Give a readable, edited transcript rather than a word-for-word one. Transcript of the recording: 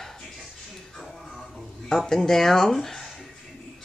Up and down.